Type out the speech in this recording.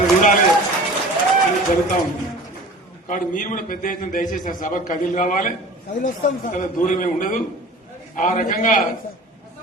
చూడాలి అని జరుగుతూ ఉంది. కాబట్టి మీరు కూడా పెద్ద ఎత్తున దయచేసి ఆ సభకు కదిలి రావాలి. చాలా దూరమే ఉండదు. ఆ రకంగా.